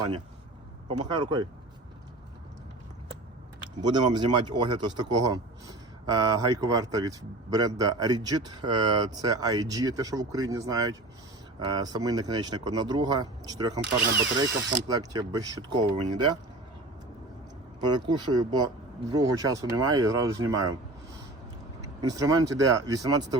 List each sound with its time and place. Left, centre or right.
0.9 s a man's voice: centre
3.8 s a man's voice: centre
17.7 s a man's voice: centre
22.0 s a man's voice: centre